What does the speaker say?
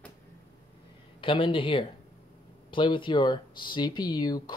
Come into here. Play with your CPU.